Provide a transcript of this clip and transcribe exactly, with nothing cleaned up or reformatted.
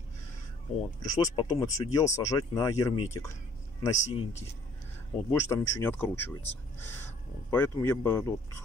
Вот. Пришлось потом это все дело сажать на герметик, на синенький. Вот, больше там ничего не откручивается. Вот, поэтому я бы вот,